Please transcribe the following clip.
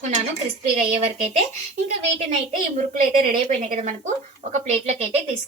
క్రిస్పీగా అయ్యే వరకు అయితే. ఇంకా వీటిని అయితే ఈ మురుకులు అయితే రెడీ అయిపోయినాయి కదా మనకు, ఒక ప్లేట్లోకి అయితే.